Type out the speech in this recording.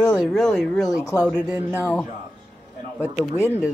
Really, really, really clouded in now. But the wind is